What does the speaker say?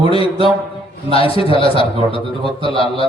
डोळे एकदम नाहीसे झाल्यासारखे वाटत होते, फक्त लाल लाल.